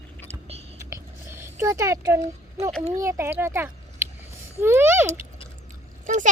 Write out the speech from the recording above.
จั่วจ้าจนน้องอุ้มเมียแตกแล้วจ้ะ ทั้งแซ